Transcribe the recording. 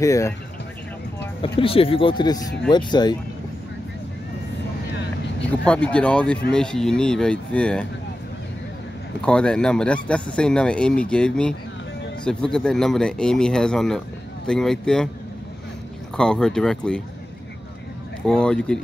Here. I'm pretty sure if you go to this website, you could probably get all the information you need right there. And call that number. That's the same number Amy gave me. So if you look at that number that Amy has on the thing right there, call her directly. Or you could